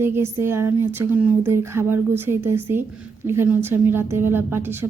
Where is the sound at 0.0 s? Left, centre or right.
Centre.